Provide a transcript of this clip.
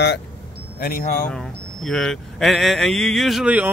Anyhow. No. Yeah, and you usually